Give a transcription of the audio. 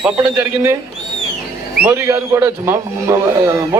పంపడం జరిగింది. మోడీ గారు కూడా.